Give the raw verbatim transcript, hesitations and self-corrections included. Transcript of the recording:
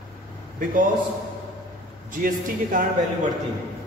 Because G S T के कारण value बढ़ती है।